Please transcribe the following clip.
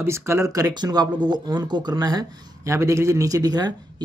अब इस colour correction को आप लोगों को ऑन को करना है। यहाँ पे देख लीजिए नीचे दिख रहा है।